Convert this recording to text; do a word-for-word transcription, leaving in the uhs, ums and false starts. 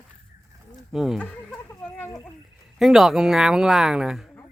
อืม แห่งดอกงามๆข้างล่างนะ